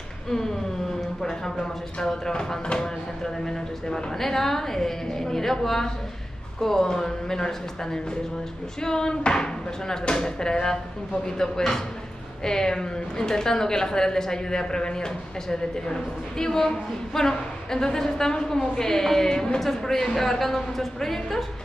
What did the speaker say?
Por ejemplo, hemos estado trabajando en el Centro de Menores de Valvanera, en Iregua, con menores que están en riesgo de exclusión, con personas de la tercera edad, un poquito pues intentando que el ajedrez les ayude a prevenir ese deterioro cognitivo. Bueno, entonces estamos como que muchos proyectos, abarcando muchos proyectos.